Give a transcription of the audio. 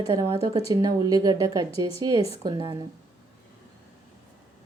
తర్వాత ఒక చిన్న ఉల్లిగడ్డ కట్ చేసి వేసుకున్నాను.